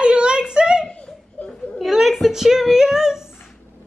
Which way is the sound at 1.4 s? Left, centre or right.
Left.